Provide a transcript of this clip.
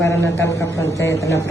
તાલુકા પંચાયતના.